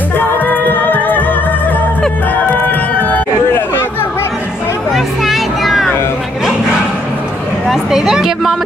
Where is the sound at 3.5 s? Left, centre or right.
Left.